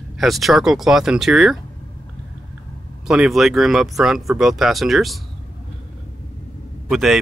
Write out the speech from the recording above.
Has charcoal cloth interior, plenty of legroom up front for both passengers, with a